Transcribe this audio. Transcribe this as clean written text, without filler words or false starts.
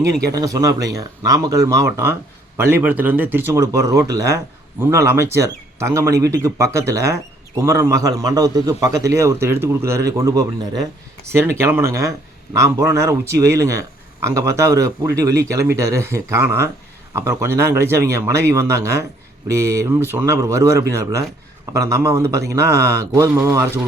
எங்கேன்னு கேட்டாங்க. சொன்னாப்பிள்ளைங்க, நாமக்கல் மாவட்டம் பள்ளிப்பாளையத்துலேருந்து திருச்செங்கோடு போகிற ரோட்டில் முன்னாள் அமைச்சர் தங்கமணி வீட்டுக்கு பக்கத்தில் குமரன் மகள் மண்டபத்துக்கு பக்கத்துலேயே ஒருத்தர் எடுத்து கொடுக்குறாரு, கொண்டு போ அப்படின்னாரு. சரின்னு கிளம்புனங்க. நான் போன நேரம் உச்சி வெயிலுங்க. அங்கே பார்த்தா அவர் பூட்டிட்டு வெளியே கிளம்பிட்டார், காணோம். அப்புறம் கொஞ்ச நேரம் கழிச்சு அவங்க மனைவி வந்தாங்க. இப்படி சொன்னால் அப்புறம் வருவார் அப்படின்னாப்புல. அப்புறம் அந்த அம்மா வந்து பார்த்திங்கன்னா கோதுமை மாவு அரைச்சி.